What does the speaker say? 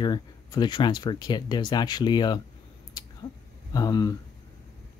For the transfer kit. There's actually a